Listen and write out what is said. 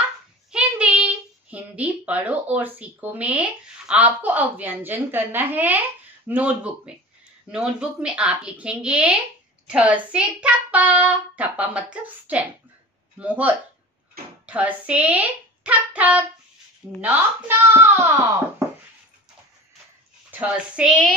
हिंदी। हिंदी पढ़ो और सीखो में आपको अब व्यंजन करना है नोटबुक में। नोटबुक में आप लिखेंगे ठ से ठप्पा, ठप्पा मतलब स्टैम्प, मोहर। ठ से ठक ठक, नॉक नॉक। ठ से।